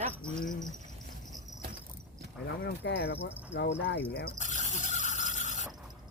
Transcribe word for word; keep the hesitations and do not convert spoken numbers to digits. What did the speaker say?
อืม แต่เราไม่ต้องแก้เราก็เราได้อยู่แล้ว